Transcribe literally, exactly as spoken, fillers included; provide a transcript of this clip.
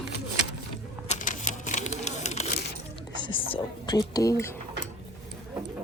This is so pretty.